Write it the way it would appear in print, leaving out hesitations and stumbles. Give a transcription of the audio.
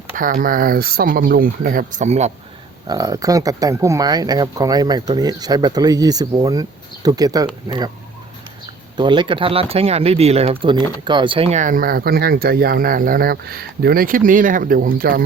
พามาซ่อมบำรุงนะครับสำหรับ เครื่องตัดแต่งพุ่มไม้นะครับของ iMac ตัวนี้ใช้แบตเตอรี่ 20 โวลต์ Together นะครับ ตัวเล็กกระทัดรัดใช้งานได้ดีเลยครับตัวนี้ก็ใช้งานมาค่อนข้างจะยาวนานแล้วนะครับ เดี๋ยวในคลิปนี้นะครับ เดี๋ยวผมจะ